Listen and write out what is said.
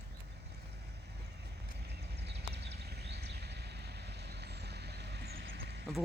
В